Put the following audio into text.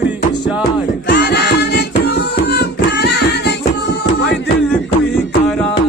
इशार करान छुम, करान छुम। वै दिल कुई करार।